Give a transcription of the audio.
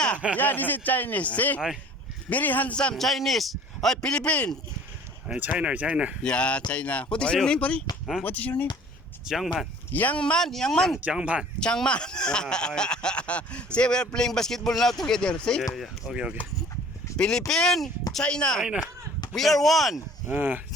Yeah, this is Chinese. See? Hi. Very handsome Chinese. Oh, Philippine. China, China. Yeah, China. What is your Are you? name, pare? Huh? What is your name? Jiangpan. Young man, young man. Jiangpan. Chang Man. Ah, hi. See, we are playing basketball now together. See? Yeah. Okay. Philippine, China. China. We are one.